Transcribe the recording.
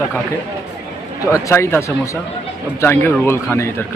खा के तो अच्छा ही था समोसा। अब जाएंगे रोल खाने इधर का।